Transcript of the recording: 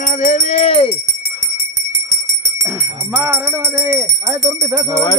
தேவி அம்மா ரேணுகாதேவி வாயை திறந்து பேச.